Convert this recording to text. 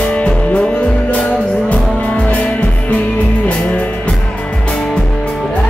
I know that love's more than a feeling, but I